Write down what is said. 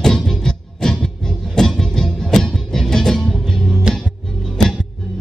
(no speech)